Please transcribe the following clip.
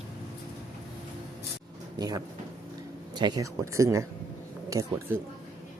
นี่ครับ ใช้แค่ขวดครึ่งนะ แค่ขวดครึ่ง